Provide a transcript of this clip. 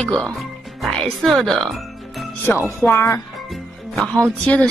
个白色的小花儿，然后接的。